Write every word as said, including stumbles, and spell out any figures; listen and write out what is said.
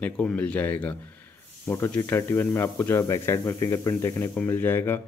को मिल जाएगा। मोटो जी thirty one में आपको जो है बैक साइड में फिंगरप्रिंट देखने को मिल जाएगा।